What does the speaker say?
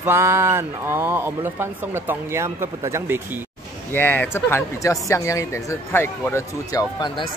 饭哦，我们的饭送的东阳，怪不得这样没去。耶，这盘比较像样一点，是泰国的猪脚饭，但是。